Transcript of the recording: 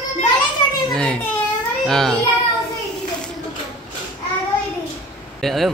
बड़े छोटे को देते हैं, हाँ।